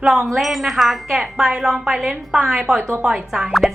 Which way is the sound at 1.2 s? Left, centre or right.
Centre.